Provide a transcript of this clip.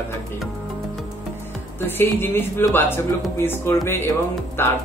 থাকে। তো সেই জিনিসগুলো বাচ্চাগুলো খুব মিস করবে এবং তার।